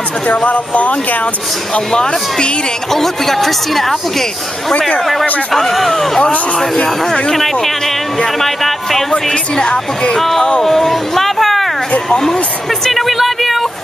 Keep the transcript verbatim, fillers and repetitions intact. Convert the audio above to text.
But there are a lot of long gowns, a lot of beading. Oh, look, we got Christina Applegate right there. where, Where, where, where? She's running. Oh, she's looking oh, I love her. Can I pan in? Yeah. Am I that fancy? Oh, look, Christina Applegate. Oh, oh, love her. It almost... Christina, we love you.